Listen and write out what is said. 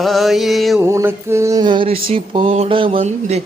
தாயே உனக்கு அரிசி போட வந்தேன்.